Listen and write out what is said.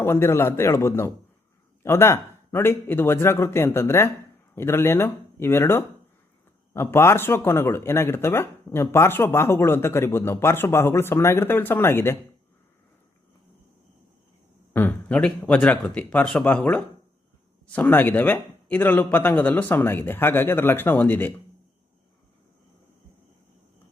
ಹೊಂದಿರಲ್ಲ ಅಂತ ಹೇಳ್ಬೋದು ನಾವು, ಹೌದಾ? ನೋಡಿ, ಇದು ವಜ್ರಾಕೃತಿ ಅಂತಂದರೆ ಇದರಲ್ಲೇನು ಇವೆರಡು ಪಾರ್ಶ್ವ ಕೋನಗಳು ಏನಾಗಿರ್ತವೆ? ಪಾರ್ಶ್ವ ಬಾಹುಗಳು ಅಂತ ಕರಿಬೋದು ನಾವು. ಪಾರ್ಶ್ವ ಬಾಹುಗಳು ಸಮನಾಗಿರ್ತವೆ, ಇಲ್ಲಿ ಸಮನಾಗಿದೆ. ನೋಡಿ, ವಜ್ರಾಕೃತಿ ಪಾರ್ಶ್ವಬಾಹುಗಳು ಸಮನಾಗಿದ್ದಾವೆ. ಇದರಲ್ಲೂ ಪತಂಗದಲ್ಲೂ ಸಮನಾಗಿದೆ. ಹಾಗಾಗಿ ಅದರ ಲಕ್ಷಣ ಹೊಂದಿದೆ.